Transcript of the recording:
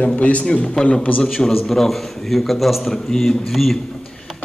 Я вам поясню, буквально позавчора збирав геокадастр і дві.